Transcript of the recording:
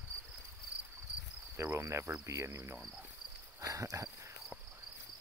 There will never be a new normal.